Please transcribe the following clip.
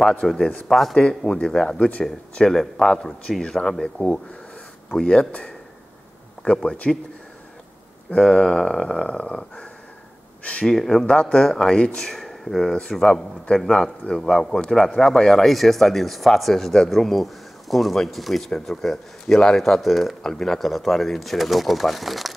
Spațiul din spate, unde vei aduce cele 4-5 rame cu puiet căpăcit. Și îndată aici își va termina, va continua treaba, iar aici ăsta din față își dă drumul, cum nu vă închipuiți, pentru că el are toată albina călătoare din cele două compartimente.